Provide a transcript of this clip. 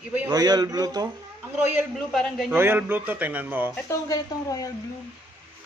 Iba yung Royal Blue to? Ang royal blue parang ganyan. Royal Blue to, tingnan mo, oh. Ito, ang ganitong royal blue.